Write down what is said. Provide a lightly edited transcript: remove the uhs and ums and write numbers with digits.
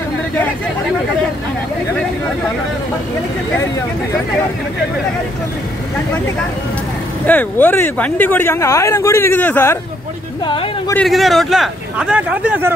ஏய், ஒரு வண்டி கோடிக்கு அங்க 1000 கோடி இருக்குது சார். இந்த 1000 கோடி இருக்குதே ரோட்ல, அதான் கலத்துங்க சார்.